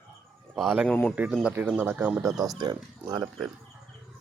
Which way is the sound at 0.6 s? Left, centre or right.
Centre.